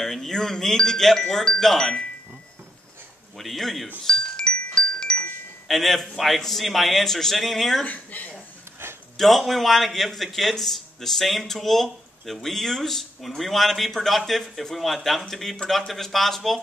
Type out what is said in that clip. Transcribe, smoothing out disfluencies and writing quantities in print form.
And you need to get work done, what do you use? And if I see my answer sitting here, don't we want to give the kids the same tool that we use when we want to be productive, if we want them to be productive as possible?